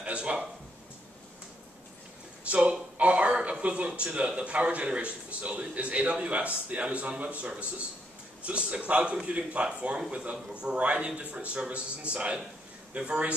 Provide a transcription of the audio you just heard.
As well. So our equivalent to the power generation facility is AWS, the Amazon Web Services. So this is a cloud computing platform with a variety of different services inside. They're very